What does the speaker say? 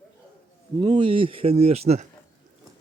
Ну и, конечно,